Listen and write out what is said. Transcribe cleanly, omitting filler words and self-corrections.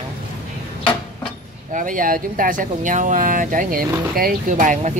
Rồi bây giờ chúng ta sẽ cùng nhau trải nghiệm cái cưa bàn.